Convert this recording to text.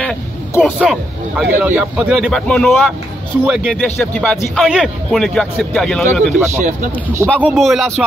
Konsan! Ariel Henry ap antre nan depatman Nò a, si w wè gen de chèf ki pa di anyen, konnen ke yo aksepte Ariel Henry antre nan depatman. Ou pa gon bon relasyon.